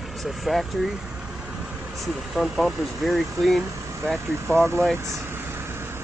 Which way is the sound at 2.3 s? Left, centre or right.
Centre.